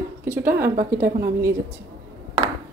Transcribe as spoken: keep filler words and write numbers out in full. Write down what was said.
কিছুটা, আর বাকিটা এখন আমি নিয়ে যাচ্ছি।